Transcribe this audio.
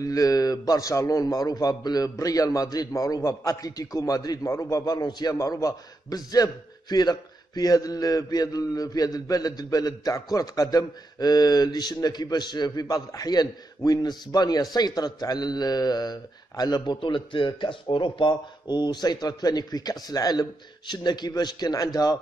برشلونة، معروفة بريال مدريد، معروفة باتليتيكو مدريد، معروفة فالنسيا، معروفة بزاف فرق في هذا البلد تاع كرة قدم. اللي شفنا كيفاش في بعض الأحيان وين اسبانيا سيطرت على بطولة كأس أوروبا وسيطرت ثاني في كأس العالم. شفنا كيفاش كان عندها.